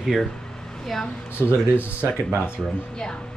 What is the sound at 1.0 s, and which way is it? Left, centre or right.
Speech, left.